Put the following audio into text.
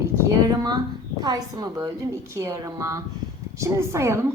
2 yarıma, taysımı böldüm 2 yarıma. Şimdi sayalım.